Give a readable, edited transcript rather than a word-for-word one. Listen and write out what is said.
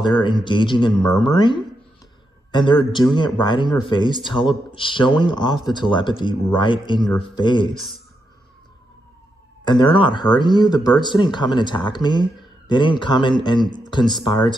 They're engaging in murmuring, and they're doing it right in your face, showing off the telepathy right in your face. And they're not hurting you. The birds didn't come and attack me. They didn't come and conspire to